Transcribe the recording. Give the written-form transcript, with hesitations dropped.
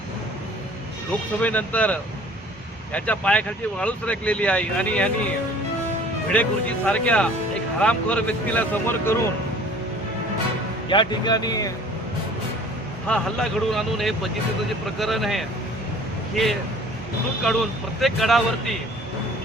लोकसभेनंतर याच्या पायाखालची वाळूच रकलेली आहे आणि यांनी भिडे गुरुजी सारख्या एक हरामखोर व्यक्तीला समोर करून या ठिकाणी हा हल्ला घडवून आणून हे फजितीचं जे प्रकरण आहे हे उकरून काढून प्रत्येक गडावरती.